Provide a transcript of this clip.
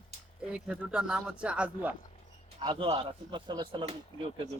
এই খেজুরটার নাম হচ্ছে আজুয়া। আজোয়া, রাসূল পাক সাল্লাল্লাহু আলাইহি সাল্লামের প্রিয় খেজুর।